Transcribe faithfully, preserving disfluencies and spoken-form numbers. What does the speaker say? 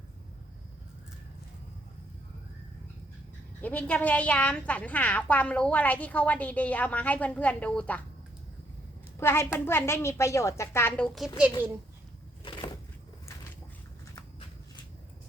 เดี๋ยวพินจะพยายามสรรหาความรู้อะไรที่เขาว่าดีๆ เอามาให้เพื่อนๆดูจ้ะ เพื่อให้เพื่อนๆได้มีประโยชน์จากการดูคลิปยายพิน